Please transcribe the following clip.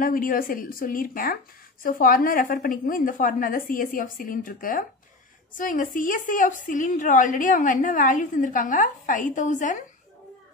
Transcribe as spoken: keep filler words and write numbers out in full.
Video செல் சொல்லியிருப்பேன். So formula refer பண்ணிக்கோங்க. இந்த ஃபார்முலா தான் சிஎஸ்சி ஆஃப் சிலிண்டருக்கு. ஸோ இங்கே CSI of cylinder already அவங்க என்ன வேல்யூ தந்திருக்காங்க? Five thousand.